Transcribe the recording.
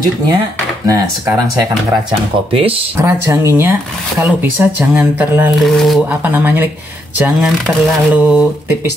Selanjutnya, nah sekarang saya akan kerajang kobis. Kerajanginya kalau bisa jangan terlalu apa namanya, jangan terlalu tipis.